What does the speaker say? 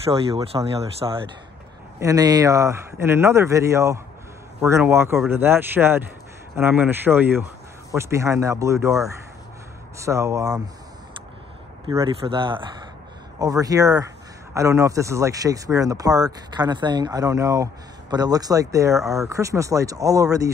Show you what's on the other side. In another video, we're gonna walk over to that shed and I'm gonna show you what's behind that blue door. So be ready for that. Over here, I don't know if this is like Shakespeare in the Park kind of thing. I don't know, but it looks like there are Christmas lights all over these.